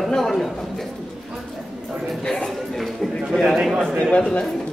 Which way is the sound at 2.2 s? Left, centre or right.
Centre.